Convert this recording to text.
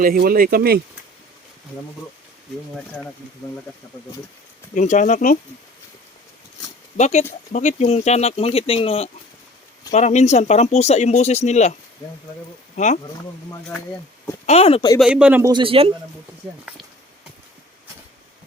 Hiwalay kami. Alam mo bro, yung mga tiyanak sobrang lakas kapag gabi. Yung tiyanak, no? Bakit yung tiyanak, Mang Kiting, na parang minsan parang pusa yung boses nila? Yan talaga bro. Ha? Marunong gumagaya yan. Ah, nagpaiba-iba ng boses yan? Iba ng boses yan.